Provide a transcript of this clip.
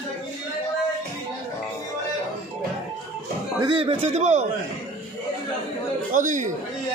দিদি বেচে দেবো? দিদি।